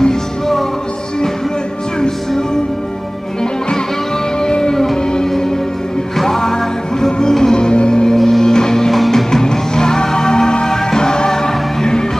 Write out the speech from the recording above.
Reach for the secret too soon. You cry for the moon. Shine on, you.